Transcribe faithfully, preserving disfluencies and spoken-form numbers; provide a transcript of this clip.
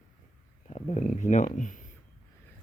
ถ้าเบิ่งพี่น้อง.